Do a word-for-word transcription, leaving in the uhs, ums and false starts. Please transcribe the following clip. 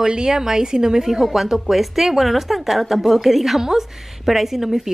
Liam, ahí sí no me fijo cuánto cueste. Bueno, no es tan caro tampoco que digamos, pero ahí sí no me fijo.